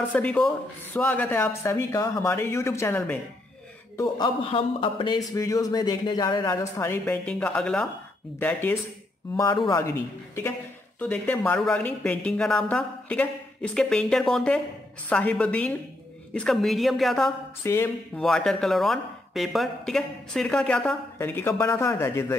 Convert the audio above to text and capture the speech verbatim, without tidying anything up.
सभी को स्वागत है आप सभी का हमारे यूट्यूब चैनल में। तो अब हम अपने इस वीडियोस में देखने जा रहे हैं राजस्थानी पेंटिंग का अगला, that is Maru Ragini. ठीक है, तो देखते हैं मारू रागिनी पेंटिंग का नाम था। ठीक है, इसके पेंटर कौन थे? साहिबुद्दीन। इसका मीडियम क्या था? Same water colour on paper. ठीक है, सिरका क्या था, यानी कि कब बना था? That is.